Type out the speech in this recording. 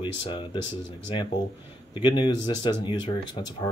At least this is an example. The good news is this doesn't use very expensive hard.